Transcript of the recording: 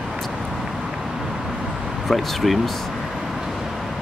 Fried shrimps.